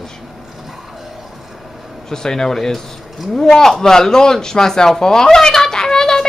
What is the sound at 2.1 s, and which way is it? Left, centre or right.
Speech, centre.